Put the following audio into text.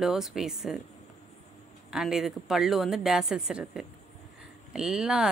Blouse piece. And இதுக்கு பல்லு வந்து டேசல்ஸ் இருக்குது. எல்லா.